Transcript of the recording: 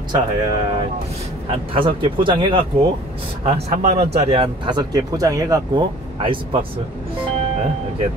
자, 야, 한 5개 포장해갖고, 한 3만원짜리 한 5개 포장해갖고 아이스박스, 이렇게.